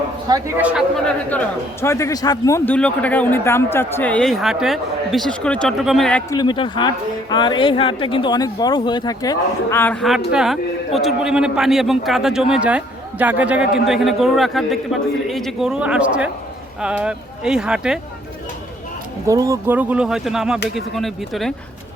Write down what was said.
6 থেকে 7 মনের ভিতরে হবে। 6 থেকে 7 মন, 2 লক্ষ টাকা উনি দাম চাচ্ছে এই হাটে, বিশেষ করে চট্টগ্রামের 1 কিলোমিটার হাট। আর এই হাটটা কিন্তু অনেক বড় হয়ে থাকে, আর হাটটা প্রচুর পরিমাণে পানি এবং কাদা জমে যায় জায়গায় জায়গায়। কিন্তু এখানে গরু রাখার দেখতে পাচ্ছেন, এই যে গরু আসছে এই হাটে, গরুগুলো হয়তো নামাবে কিছুক্ষণের ভিতরে।